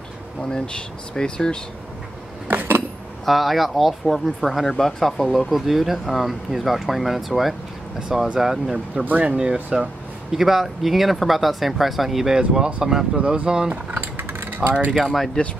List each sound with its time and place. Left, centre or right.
0.5 s speech: centre
2.4 s a sound: right
3.3 s speech: centre
5.5 s speech: centre
10.3 s speech: centre
12.4 s speech: centre
14.1 s a sound: right
14.9 s speech: centre
15.4 s speech: centre